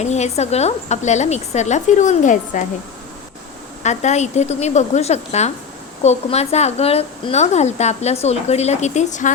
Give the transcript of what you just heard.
आणि हे सगळं आपल्याला मिक्सरला फिरवून घ्यायचं आहे. आता इथे तुम्ही बघू शकता, कोकमाचा आगळ न घालता आपल्या सोलकढीला किती छान.